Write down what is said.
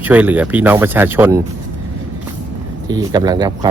ช่วยเหลือพี่น้องประชาชน ที่กำลังรับความ